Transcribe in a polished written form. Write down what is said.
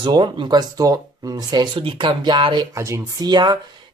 In questo senso di cambiare agenzia,